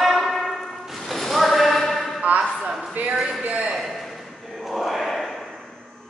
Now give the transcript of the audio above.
Awesome. Very good. Good boy.